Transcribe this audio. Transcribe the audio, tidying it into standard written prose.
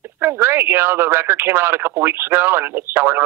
It's been great. You know, the record came out a couple weeks ago and it's selling.